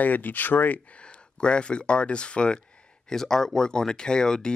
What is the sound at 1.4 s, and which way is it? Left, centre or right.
Speech, left.